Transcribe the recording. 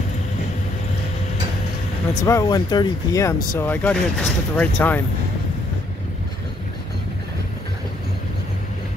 It's about 1:30 p.m., so I got here just at the right time.